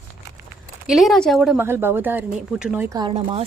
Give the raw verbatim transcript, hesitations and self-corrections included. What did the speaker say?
இளையராஜாவோட மகள் பவதாரிணி புற்றுநோய் காரணமாக.